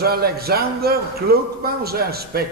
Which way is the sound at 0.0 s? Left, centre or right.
Right.